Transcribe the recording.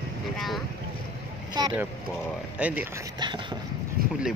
Ara. Airport. Ay, hindi kita. Huli.